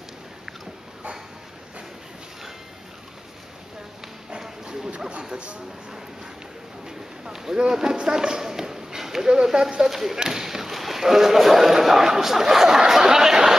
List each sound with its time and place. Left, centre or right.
4.4 s dog: centre
5.3 s speech: right
6.9 s run: centre
9.3 s speech: right
9.8 s a man's voice: centre
10.1 s speech: right
10.4 s a man's voice: centre